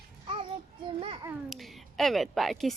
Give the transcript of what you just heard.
Evet, değil mi? Evet, belki.